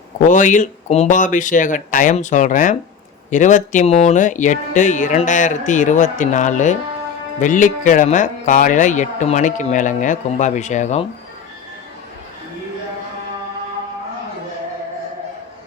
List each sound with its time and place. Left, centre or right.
0.2 s speech: left